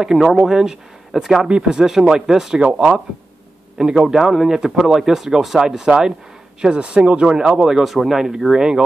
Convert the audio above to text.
Like a normal hinge, it's got to be positioned like this to go up and to go down, and then you have to put it like this to go side to side. She has a single jointed elbow that goes to a 90-degree angle.